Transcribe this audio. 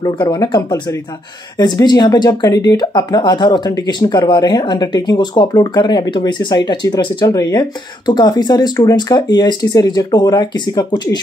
Upload करवाना compulsory था। इस बीच यहाँ पे जब कैंडिडेट अपना आधार ऑथेंटिकेशन करवा रहे हैं, अंडरटेकिंग उसको अपलोड कर रहे हैं, अभी तो वैसे साइट अच्छी तरह से चल रही है, तो काफ़ी सारे स्टूडेंट्स का AIST से रिजेक्ट हो रहा है, किसी का कुछ इशू।